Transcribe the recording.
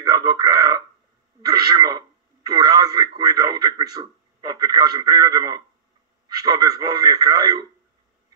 Da do kraja držimo tu razliku i da utakmicu, opet kažem, privedemo što bezbolnije kraju.